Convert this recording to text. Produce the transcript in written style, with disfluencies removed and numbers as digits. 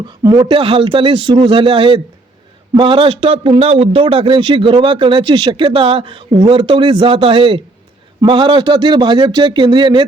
मोठ्या हालचाली सुरू झाल्या आहेत. महाराष्ट्रात पुन्हा उद्धव ठाकरेंशी गरोबा करण्याची शक्यता वर्तवली जात आहे. महाराष्ट्रातील भाजपचे केंद्रीय नेते.